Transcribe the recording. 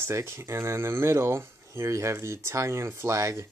And in the middle, here you have the Italian flag.